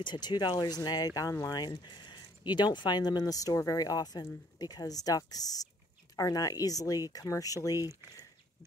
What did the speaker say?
To $2 an egg online. You don't find them in the store very often because ducks are not easily commercially